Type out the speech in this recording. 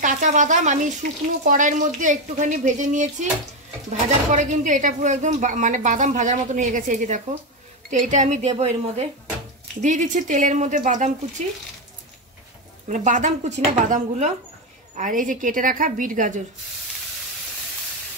কাঁচা বাদাম আমি শুকনো কড়াইয়ের মধ্যে একটুখানি ভেজে নিয়েছি। ভাজার পরে কিন্তু এটা পুরো একদম মানে বাদাম ভাজার মতন হয়ে গেছে, এই যে দেখো। তো এটা আমি দেবো এর মধ্যে, দিয়ে দিচ্ছি তেলের মধ্যে বাদাম কুচি, মানে বাদাম কুচি না বাদামগুলো, আর এই যে কেটে রাখা বিট গাজর।